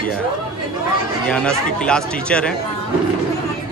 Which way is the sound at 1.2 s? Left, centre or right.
Centre.